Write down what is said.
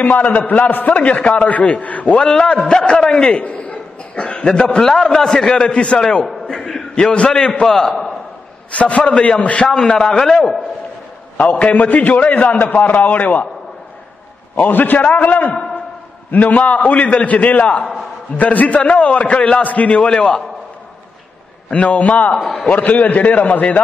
مال د پلار سترګې ښکاره شوې. والله دقه رنګې د پلار داسې غیرتي سړی و. یو ځلې په سفر د یم شام نه راغلی و او قیمتي جوړه یې ځان د پاره راوړې وه، او زه چې راغلم نو ما ولیدل چې دی لا درزي ته نه وه ورکړې، لاس کې نیولې وه. نو ما ورته وویل چې ډېره مزیدار.